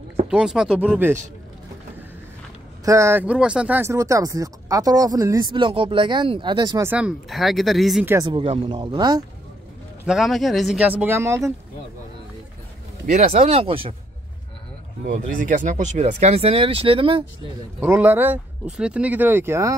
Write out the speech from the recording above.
Tons motor 1.5. Так, bir boshdan tanishtirib o'tamiz. Atrofini list bilan qoplagan, adashmasam tagida rezinkasi bo'lgan buni oldin, ha? Shunaqami aka? Rezinkasi bo'lganmi oldin? Bor, bor. Berasiz uni ham qo'shib. Bo'ldi, rezinkasini ham qo'shib berasiz. Konditsioner ishlaydimi? Ishlaydi. Rollari усилительный gidroika, ha?